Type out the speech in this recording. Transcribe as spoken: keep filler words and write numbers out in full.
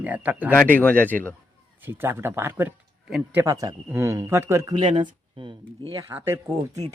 একটা গাঁটি গোঁজা ছিল। সেই চাকুটা বার করে, টেপা চাকু, হুম ফট করে খুলে নেছে, হুম দিয়ে হাতের কবজি।